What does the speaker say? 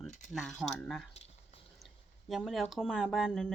หน้าฮ้อนนะ ยังไม่ได้เอาเข้ามาบ้าน